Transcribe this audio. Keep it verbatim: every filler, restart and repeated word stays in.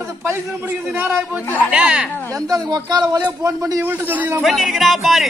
பைசா முடிக்கிறது நேரம் ஆகி போச்சு. எந்த உக்கால ஒலிய போன் பண்ணி இவள்கிட்ட சொல்லிக்கிறான். சொல்லிருக்கிறா பாரு.